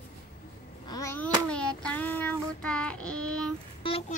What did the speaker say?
Mama ini binatangnya butain.